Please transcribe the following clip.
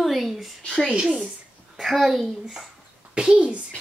Trees. Trees. Trees. Peas.